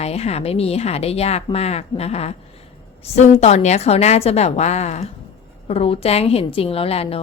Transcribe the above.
หาไม่มีหาได้ยากมากนะคะ ซึ่งตอนนี้เขาน่าจะแบบว่า รู้แจ้งเห็นจริงแล้วแหละเนอะ